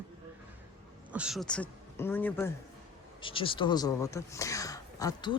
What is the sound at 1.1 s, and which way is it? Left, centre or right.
A woman's voice, centre.